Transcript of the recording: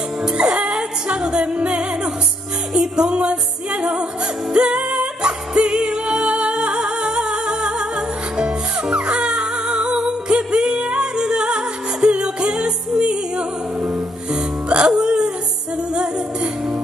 Te he echado de menos y pongo al cielo de testigo. Aunque pierda lo que es mío, pa' volver a saludarte.